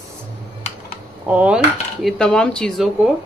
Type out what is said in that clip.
और ये तमाम चीज़ों को।